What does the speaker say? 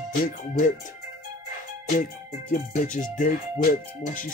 Dick whipped. Dick with your bitch's dick whipped. When she